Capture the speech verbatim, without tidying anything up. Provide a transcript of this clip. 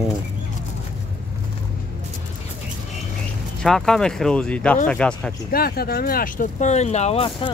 Чанд қа мехӯрӯзи даҳта газ хати? Даҳта дами ҳаштоду панҷ, навад.